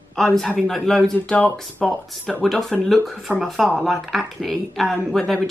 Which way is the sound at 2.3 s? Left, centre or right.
Centre.